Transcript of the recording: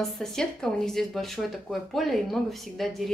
Соседка, у них здесь большое такое поле и много всегда деревьев.